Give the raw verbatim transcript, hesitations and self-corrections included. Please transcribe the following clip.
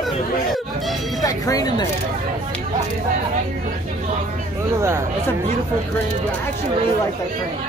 Get that crane in there. Look at that. It's a beautiful crane. I actually really like that crane.